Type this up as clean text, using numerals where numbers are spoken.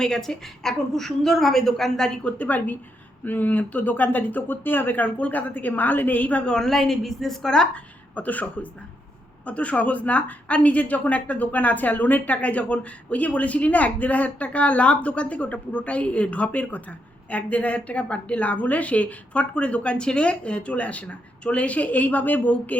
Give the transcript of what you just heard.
গেছে, এখন খুব সুন্দরভাবে দোকানদারি করতে পারবি। তো দোকানদারি তো করতেই হবে, কারণ কলকাতা থেকে মাল এনে এইভাবে অনলাইনে বিজনেস করা অত সহজ না, অত সহজ না। আর নিজের যখন একটা দোকান আছে আর লোনের টাকায় যখন ওই যে বলেছিলি না 1-1.5 হাজার টাকা লাভ দোকান থেকে, ওটা পুরোটাই ঢপের কথা। 1-1.5 হাজার টাকা পার ডে লাভ হলে সে ফট করে দোকান ছেড়ে চলে আসে না, চলে এসে এইভাবে বউকে।